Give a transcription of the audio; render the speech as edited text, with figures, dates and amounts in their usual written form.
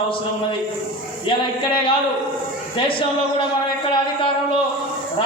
అవసరం ఉన్నది. ఇలా ఇక్కడే కాదు, దేశంలో కూడా మనం ఎక్కడ అధికారంలో.